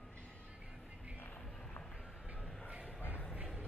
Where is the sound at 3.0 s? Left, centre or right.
Left.